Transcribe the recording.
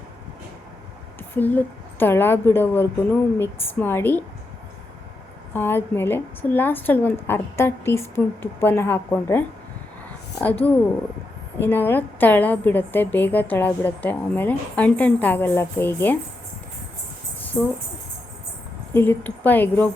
Full ತಳ ಬಿಡೋವರೆಗೂ mix ಮಾಡಿ ಆದಮೇಲೆ, ಸೊ ಲಾಸ್ಟಲ್ಲಿ ಒಂದು ಅರ್ಧ ಟೀ ಸ್ಪೂನ್ ತುಪ್ಪನ ಹಾಕ್ಕೊಂಡ್ರೆ ಅದು ಏನಾಗಲ್ಲ, ತಳ ಬಿಡುತ್ತೆ, ಬೇಗ ತಳ ಬಿಡುತ್ತೆ. ಆಮೇಲೆ ಅಂಟಂಟಾಗಲ್ಲ ಕೈಗೆ. ಸೊ ಇಲ್ಲಿ ತುಪ್ಪ ಎಗ್ರೋಗಿ.